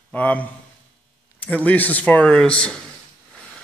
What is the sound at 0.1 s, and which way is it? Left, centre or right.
Speech, centre.